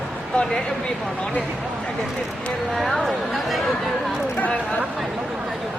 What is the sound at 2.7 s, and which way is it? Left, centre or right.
Speech, centre.